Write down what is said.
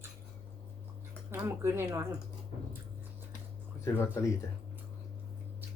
น้ำเมื่อคืนนี่นอน ซื้อลอตเตอรี่จ้ะ